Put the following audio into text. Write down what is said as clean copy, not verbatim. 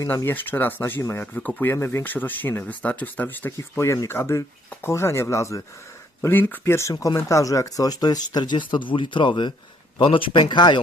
Jeszcze raz na zimę, jak wykopujemy większe rośliny, wystarczy wstawić taki w pojemnik, aby korzenie wlazły. Link w pierwszym komentarzu jak coś, to jest 42-litrowy. Ponoć pękają.